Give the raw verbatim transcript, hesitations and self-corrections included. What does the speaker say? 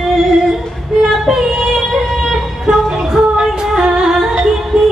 ลปิน ต้องคอยหากิน